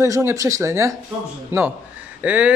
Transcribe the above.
Żonie prześlę, nie? Dobrze. No.